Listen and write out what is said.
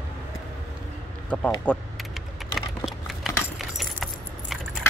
กระเป๋ากด